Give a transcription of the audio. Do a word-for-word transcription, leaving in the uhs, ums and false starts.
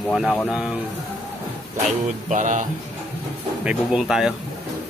Kumuha na ako ng plywood para may bubong tayo.